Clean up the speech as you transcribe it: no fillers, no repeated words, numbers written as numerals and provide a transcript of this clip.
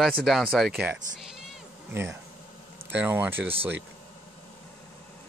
That's the downside of cats. Yeah. They don't want you to sleep.